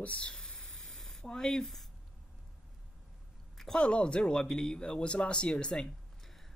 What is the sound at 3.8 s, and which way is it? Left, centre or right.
Speech, left.